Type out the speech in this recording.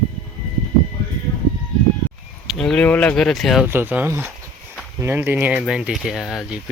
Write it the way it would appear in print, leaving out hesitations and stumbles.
આગળ ઓલા ઘરેથી આવતો હતો, આમ નંદીની અહીં બાંધી છે. આ જે.